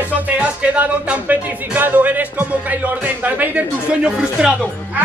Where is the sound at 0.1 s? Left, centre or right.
Centre.